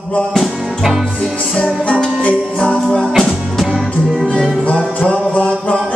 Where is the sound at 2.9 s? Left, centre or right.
Centre.